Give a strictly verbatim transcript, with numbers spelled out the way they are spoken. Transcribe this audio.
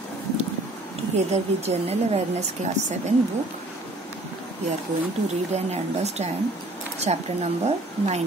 Together with General Awareness Class seven book, we are going to read and understand chapter number nine.